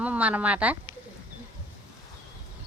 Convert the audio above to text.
అమ్మమ్మ అన్నమాట.